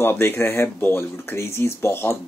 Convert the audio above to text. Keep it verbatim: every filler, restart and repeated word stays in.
तो आप देख रहे हैं बॉलीवुड क्रेजीज। बहुत।